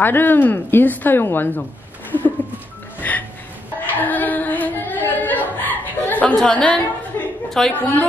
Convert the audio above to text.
나름 인스타용 완성. 그럼 저는 저희 곰돌.